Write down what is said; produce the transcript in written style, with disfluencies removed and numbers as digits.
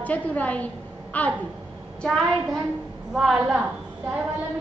चतुराई आदि। चाय धन वाला, चाय वाला में।